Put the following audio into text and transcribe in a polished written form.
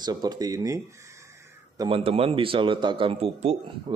Seperti ini. Teman-teman bisa letakkan pupuk.